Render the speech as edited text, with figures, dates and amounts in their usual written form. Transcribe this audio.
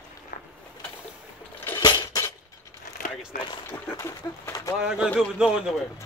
I guess next. What am I going to do with no underwear?